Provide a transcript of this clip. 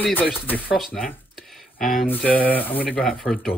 Leave those to defrost now, and I'm going to go out for a dog.